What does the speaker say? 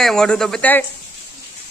મોઢું તો બતાય.